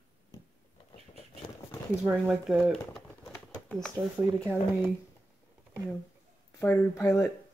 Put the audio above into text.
He's wearing like the Starfleet Academy, you know, fighter pilot.